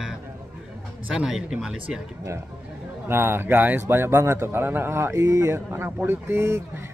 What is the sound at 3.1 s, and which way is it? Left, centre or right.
A man's voice, right.